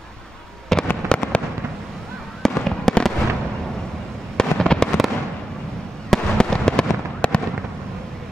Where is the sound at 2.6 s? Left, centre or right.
Centre.